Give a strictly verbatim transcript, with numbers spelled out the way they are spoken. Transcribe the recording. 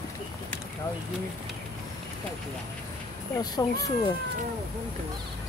桥已经盖起来。要松树了。哦，松树。